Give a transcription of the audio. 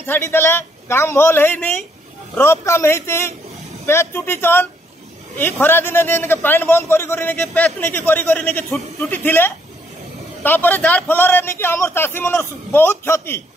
ଛାଡ଼ିଦେଲେ। କାମ ଭଲ ହେଇନି, ରଫ୍ କାମ ହେଇଛି, ପେଚ୍ ଚୁଟିଛନ୍। ଇ ଖରା ଦିନେ ନେଇକି ପାଣି ବନ୍ଦ କରି କରି ନେଇକି ପେଚ୍ ନେଇକି କରି କରି ନେଇକି ଚୁଟିଥିଲେ। ତାପରେ ଯାର ଫଳରେ ନେଇକି ଆମର ଚାଷୀ ମାନର ବହୁତ କ୍ଷତି।